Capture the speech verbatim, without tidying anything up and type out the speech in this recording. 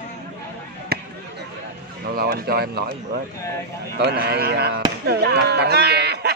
Lâu lâu anh cho em nói bữa tối nay uh, đăng video.